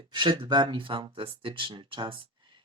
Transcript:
Przed Wami fantastyczny czas.